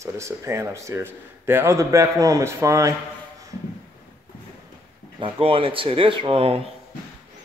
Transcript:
So this is a pan upstairs. That other back room is fine. Now going into this room,